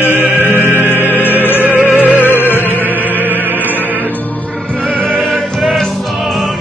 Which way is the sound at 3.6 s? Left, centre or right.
Left.